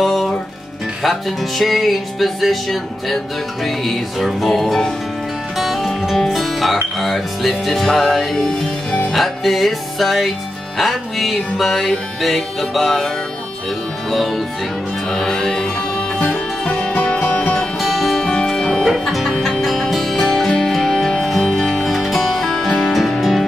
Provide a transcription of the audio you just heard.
Captain changed position 10 degrees or more. Our hearts lifted high at this sight, and we might make the bar till closing time.